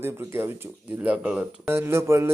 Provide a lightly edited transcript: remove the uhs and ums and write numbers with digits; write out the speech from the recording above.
പ്രഖ്യാപിച്ചു ജില്ലാ കളക്ടർ. നല്ല പള്ളി.